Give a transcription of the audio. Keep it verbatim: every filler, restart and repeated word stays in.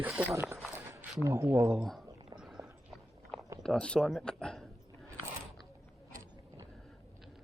Ліхтарик на голову. Та сомік.